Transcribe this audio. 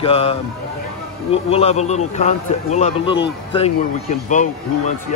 We'll have a little contest. We'll have a little thing where we can vote who wants the